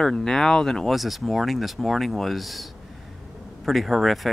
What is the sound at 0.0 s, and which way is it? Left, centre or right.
Speech, centre.